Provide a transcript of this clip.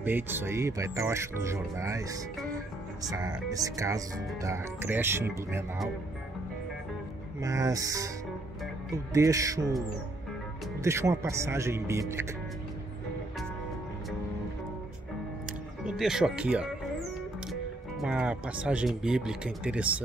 Bem disso aí, vai estar, eu acho, nos jornais, esse caso da creche em Blumenau. Mas eu deixo uma passagem bíblica. Eu deixo aqui, ó, uma passagem bíblica interessante.